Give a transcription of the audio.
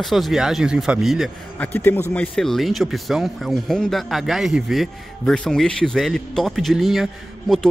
Suas viagens em família, aqui temos uma excelente opção, é um Honda HR-V versão EXL top de linha, motor.